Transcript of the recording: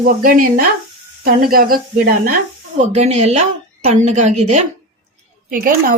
ಒಗ್ಗರಣೆಯನ್ನು ತಣ್ಣಗಾಗಕ್ಕೆ ಬಿಡೋಣ. ಒಗ್ಗರಣೆ ಎಲ್ಲ ತಣ್ಣಗಾಗಿದೆ. ಈಗ ನಾವು.